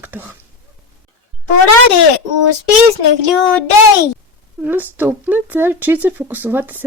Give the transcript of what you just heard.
Поради успішних людей. Наступне — це вчіться фокусуватися.